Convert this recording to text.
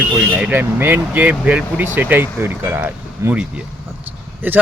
ভেলপুরি না, এটা মেন যে ভেলপুরি সেটাই তৈরি করা হয় মুড়ি দিয়ে। আচ্ছা। এছাড়া।